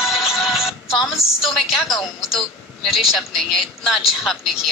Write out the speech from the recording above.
Performance तो मैं क्या कहूँ, वो तो मेरे शब्द नहीं है, इतना अच्छा आपने किया।